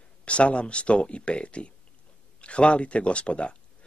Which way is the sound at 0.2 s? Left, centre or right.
Left.